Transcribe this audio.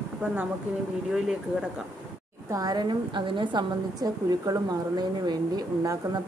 അപ്പം നമുക്കിനി വീഡിയോയിലേക്ക് കിടക്കാം. താരനും അതിനെ സംബന്ധിച്ച കുരുക്കളും മാറുന്നതിന് വേണ്ടി ഉണ്ടാക്കുന്ന